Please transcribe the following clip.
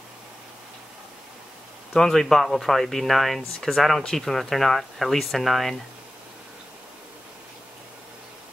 The ones we bought will probably be 9s, because I don't keep them if they're not at least a 9.